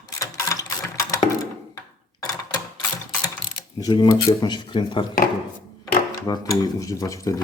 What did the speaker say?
Jeżeli macie jakąś wkrętarkę, to warto jej używać wtedy.